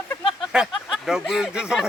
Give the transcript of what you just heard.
డబ్బులు.